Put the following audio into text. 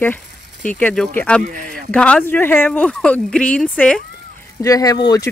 ठीक है, जो कि अब घास जो है वो ग्रीन से जो है वो हो चुकी।